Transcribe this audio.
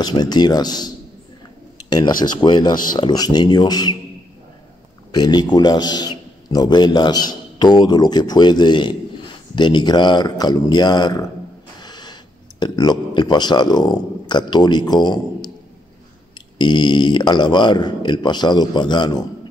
Mentiras en las escuelas a los niños, películas, novelas, todo lo que puede denigrar, calumniar el pasado católico y alabar el pasado pagano.